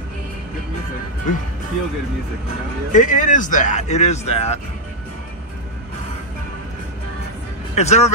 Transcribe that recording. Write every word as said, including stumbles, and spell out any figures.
Good music. Feel good music, you know? It, it is that. It is that. It's never